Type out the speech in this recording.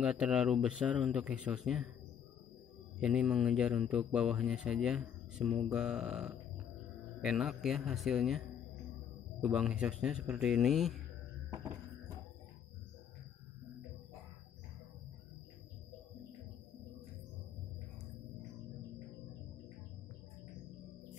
Nggak terlalu besar untuk exhaustnya. Ini mengejar untuk bawahnya saja. Semoga enak ya hasilnya. Lubang exhaustnya seperti ini.